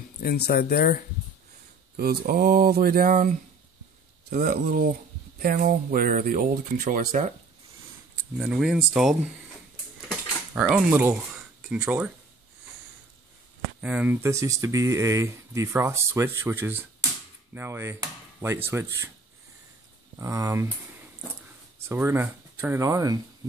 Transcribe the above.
Inside there goes all the way down to that little panel where the old controller sat. And then we installed our own little controller. And this used to be a defrost switch, which is now a light switch. So we're gonna turn it on and